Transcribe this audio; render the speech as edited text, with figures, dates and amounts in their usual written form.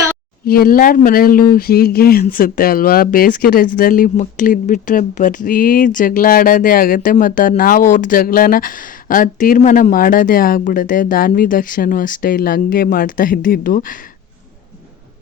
ಎಲ್ಲರ ಮನೆಯಲ್ಲೂ ಹೀಗೆ ಅನಿಸುತ್ತೆ ಅಲ್ವಾ? ಬೇಸಿಗೆ ರಜದಲ್ಲಿ ಮಕ್ಳಿದ್ಬಿಟ್ರೆ ಬರೀ ಜಗಳ ಆಡೋದೇ ಆಗುತ್ತೆ ಮತ್ತು ನಾವು ಅವ್ರ ಜಗಳನ ತೀರ್ಮಾನ ಮಾಡೋದೇ ಆಗ್ಬಿಡುತ್ತೆ. ದಾನ್ವಿ ದಕ್ಷನೂ ಅಷ್ಟೇ, ಇಲ್ಲ ಹಂಗೆ ಮಾಡ್ತಾ ಇದ್ದಿದ್ದು.